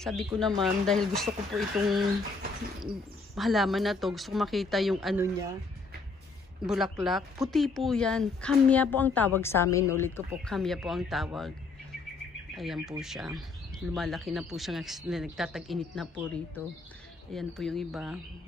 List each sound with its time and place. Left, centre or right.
0.0 s speech: centre
3.3 s speech: centre
6.6 s speech: centre
12.5 s speech: centre
17.3 s speech: centre